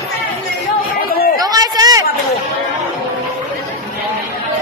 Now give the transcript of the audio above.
Go, Kaiser!